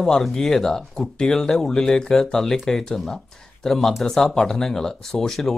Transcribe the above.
വർഗീയത കുട്ടികളുടെ ഉള്ളിലേക്ക് തള്ളിക്കയറ്റുന്ന ഇത്തരം മദ്രസ പഠനങ്ങൾ സോഷ്യൽ.